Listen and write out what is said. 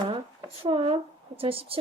수학 2017.